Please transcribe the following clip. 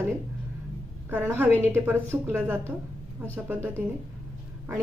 चालेल, कारण हवेने ते परत सुकलं जातं अशा पद्धतीने. आणि